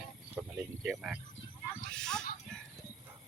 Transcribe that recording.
คนมาเล่นเยอะมาก